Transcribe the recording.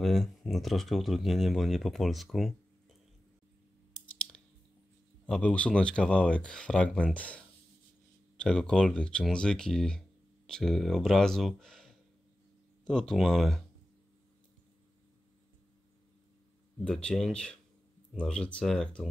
No troszkę utrudnienie, bo nie po polsku. Aby usunąć kawałek, fragment czegokolwiek, czy muzyki, czy obrazu, to tu mamy do cięć, nożyce, jak to.